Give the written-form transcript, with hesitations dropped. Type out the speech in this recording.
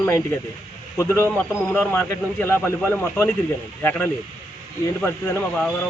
మా ఇంటికి అది పొద్దుడు మొత్తం ముమ్మడివరం మార్కెట్ నుంచి ఇలా పల్లిపాలెం మొత్తం అన్ని తిరిగానండి, ఎక్కడా లేదు. ఏంటి పరిస్థితి అని మా బావగారు.